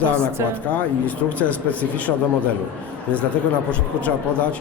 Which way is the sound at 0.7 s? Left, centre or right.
Left.